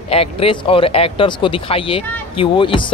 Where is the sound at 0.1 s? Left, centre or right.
Left.